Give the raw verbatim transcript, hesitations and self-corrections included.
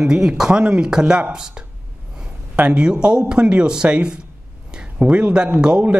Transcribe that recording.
The economy collapsed and you opened your safe, will that gold